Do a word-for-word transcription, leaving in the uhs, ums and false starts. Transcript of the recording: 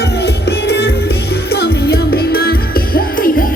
ผู้หญิงที่รักจริงก็ไม่ยอมให้มากินไม่มี